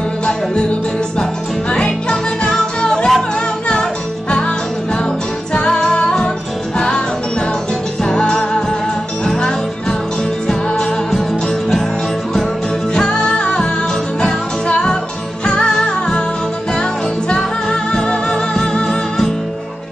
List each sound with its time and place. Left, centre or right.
1.9 s music: centre
8.0 s music: centre
12.9 s music: left
17.3 s music: centre
18.9 s music: centre